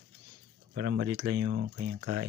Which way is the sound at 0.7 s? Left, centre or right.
Right.